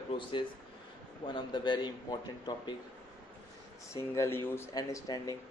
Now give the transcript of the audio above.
Process, one of the very important topic, single use and standing.